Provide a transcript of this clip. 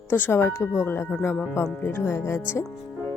তো সবাইকে ভোগ লাগানো আমার কমপ্লিট হয়ে গেছে।